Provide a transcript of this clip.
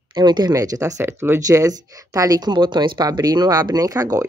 É uma intermédia, tá certo. Lodiese tá ali com botões pra abrir, não abre nem cagói.